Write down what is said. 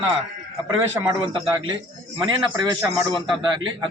ಪ್ರವೇಶ ಮಾಡುವಂಥದ್ದಾಗ್ಲಿ, ಮನೆಯನ್ನ ಪ್ರವೇಶ ಮಾಡುವಂಥದ್ದಾಗ್ಲಿ.